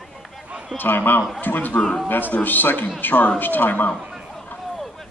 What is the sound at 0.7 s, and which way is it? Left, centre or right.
A man's voice, left.